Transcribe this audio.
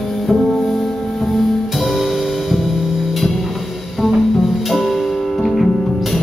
(no speech)